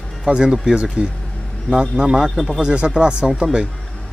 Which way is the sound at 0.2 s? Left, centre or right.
Right.